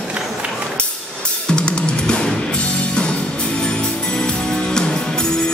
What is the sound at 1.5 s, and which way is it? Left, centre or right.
Music, centre.